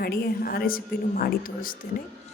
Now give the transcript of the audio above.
ಮಾಡಿ ಆ ರೆಸಿಪಿನೂ ಮಾಡಿ ತೋರಿಸ್ತೇನೆ.